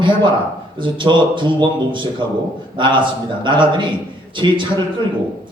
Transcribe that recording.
해봐라. 그래서 저 두 번 몸수색하고 나갔습니다. 나가더니 제 차를 끌고.